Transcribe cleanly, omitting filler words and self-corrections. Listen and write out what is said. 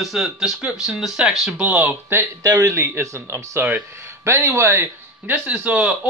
There's a description in the section below. There really isn't, I'm sorry. But anyway, this is a